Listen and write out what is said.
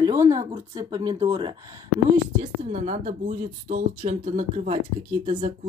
Соленые огурцы, помидоры. Ну, естественно, надо будет стол чем-то накрывать, какие-то закуски.